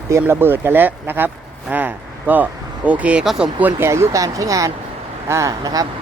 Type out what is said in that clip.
เตรียมระเบิดกันแล้วนะครับ ก็โอเคก็สมควรแก่อายุการใช้งาน นะครับ